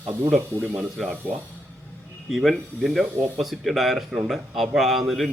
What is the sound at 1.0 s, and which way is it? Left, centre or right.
Speech, centre.